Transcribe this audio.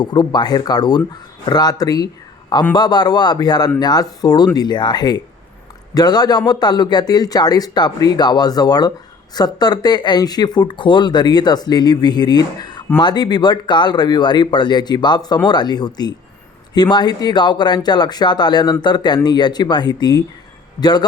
सुखरूप बाहेर काढून रात्री अंबाबारवा अभयारण्यात सोडून दिले आहे. जळगाव जामोद तालुक्यातील 40 टापरी गावाजवळ 70 ते 80 फूट खोल दरीत असलेली विहिरीत मादी बिबट काल रविवारी पडल्याची बाब समोर आली होती. ही माहिती गावकऱ्यांच्या लक्षात आल्यानंतर त्यांनी याची माहिती जळगाव.